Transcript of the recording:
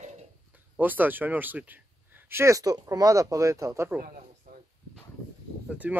Ostavit ću vam još slike. 600 komada paleta, jel tako? Da, da. Eto, ima.